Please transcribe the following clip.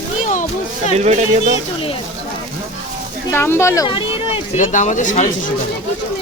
বিল বইটা দিয়ে তো। দাম বলো। এটার দাম আছে 650 টাকা।